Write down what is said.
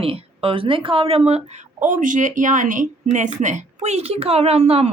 Özne kavramı, obje yani nesne. Bu iki kavramdan